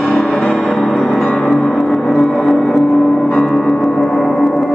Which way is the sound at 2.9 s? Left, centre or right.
Centre.